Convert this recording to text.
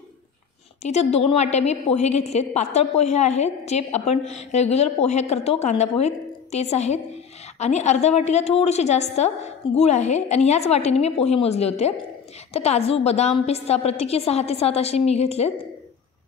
इथे 2 वाट्या मी पोहे घेतलेत, पातळ पोहे आहेत, जे आपण रेग्युलर पोहे करतो कांदा पोहे तेच आहेत. आणि अर्ध्या वाटीला थोडीशी जास्त गूळ आहे आणि ह्याच वाटीने मी पोहे मोजले होते. तर काजू, बदाम, पिस्ता प्रत्येकी 6 ते 7 असे मी घेतलेत.